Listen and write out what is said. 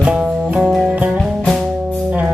(no speech)